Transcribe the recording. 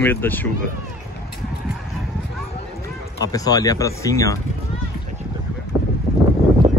Medo da chuva. Ó, pessoal, ali a pracinha, ó.